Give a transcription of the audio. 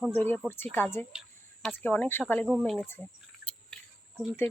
এখন বেরিয়ে পড়ছি কাজে। আজকে অনেক সকালে ঘুম ভেঙেছে। ঘুম থেকে।